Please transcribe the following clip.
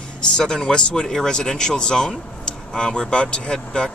Southern Westwood Residential Zone. We're about to head back.